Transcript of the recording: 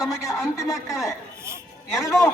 ತಮಗೆ ಅಂತಿಮ ಕರೆ. ಎರಡು.